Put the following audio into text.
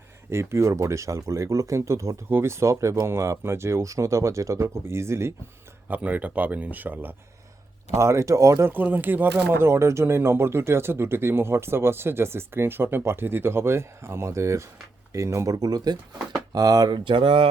এই pure body শালগুলো। এগুলো কিন্তু ধরতে খুবই সফট এবং আপনার যে উষ্ণতা বা যেটা ধর খুব ইজিলি আপনার এটা পাবেন ইনশাআল্লাহ। আর এটা অর্ডার করবেন কীভাবে? আমাদের অর্ডারের জন্য এই নম্বর দুটি আছে, দুটিতে ইমো হোয়াটসঅ্যাপ আছে, জাস্ট স্ক্রিনশট নিয়ে পাঠিয়ে দিতে হবে আমাদের এই নম্বরগুলোতে। আর যারা